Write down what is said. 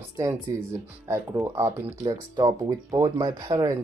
Circumstances. I grew up in Klerksdorp with both my parents.